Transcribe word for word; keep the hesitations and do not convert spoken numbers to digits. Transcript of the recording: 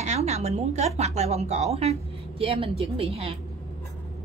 Áo nào mình muốn kết hoặc là vòng cổ ha, chị em mình chuẩn bị hạt.